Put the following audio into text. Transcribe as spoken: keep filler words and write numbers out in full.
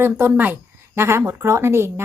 ริ่มต้นใหม่นะคะ หมดเคราะห์นั่นเองนะ